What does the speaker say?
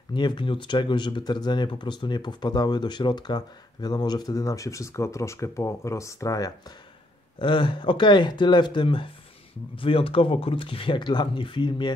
Nie wgniótł czegoś, żeby te rdzenie po prostu nie powpadały do środka. Wiadomo, że wtedy nam się wszystko troszkę porozstraja. Ok, tyle w tym wyjątkowo krótkim jak dla mnie filmie.